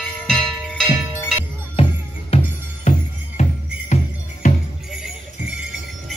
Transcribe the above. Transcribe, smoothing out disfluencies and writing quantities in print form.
(no speech)